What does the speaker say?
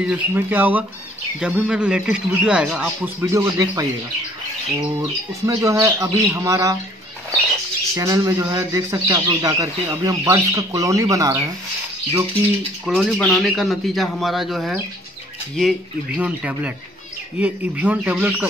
जिसमें क्या होगा, जब भी मेरा लेटेस्ट वीडियो आएगा आप उस वीडियो को देख पाइएगा। और उसमें जो है अभी हमारा चैनल में जो है देख सकते हैं आप लोग जा कर के, अभी हम बर्ड्स का कॉलोनी बना रहे हैं, जो कि कॉलोनी बनाने का नतीजा हमारा जो है ये इवियोन टैबलेट, ये इवियोन टैबलेट का।